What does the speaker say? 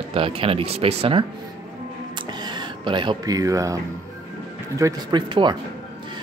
At the Kennedy Space Center. But I hope you enjoyed this brief tour.